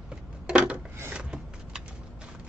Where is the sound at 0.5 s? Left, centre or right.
Centre.